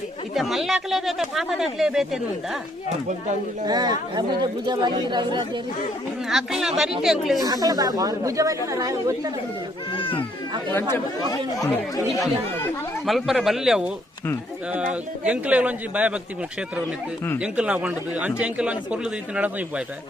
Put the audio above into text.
ಇತ್ತೆ ಮಲ್ಲಾಕ್ಲೇ ಬೇತೆ, ಪಾಪದಾಕ್ಲೇ ಬೇತೆ ನುಂದ. ಅಕ್ಕಲ್ನ ಬರಿಟೆ ಎಂಕ್ಲು. ಮಲ್ಪರೆ ಬಲ್ಯವು ಎಂಕ್ಲೆ ಒಂಜಿ ಭಯಭಕ್ತಿ ಕ್ಷೇತ್ರದ ಮಿತ್ತು ಎಂಕಲ್ ನಾವು ಬಂಡದು ಅಂಚೆ ಎಂಕಲ್ ಒಂಜಿ ಪೊರ್ಲು ರೀತಿ ನಡತ ಇಪ್ಪಾಯ್ತ.